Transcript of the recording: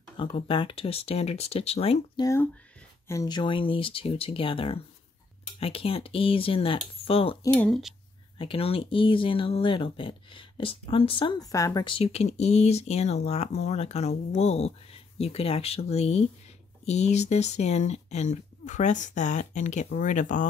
I'll go back to a standard stitch length now and join these two together. I can't ease in that full inch. I can only ease in a little bit. On some fabrics, you can ease in a lot more, like on a wool, you could actually ease this in and press that and get rid of all.